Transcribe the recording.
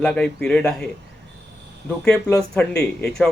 काही पिरियड आहे, धुके प्लस थंडी याच्या.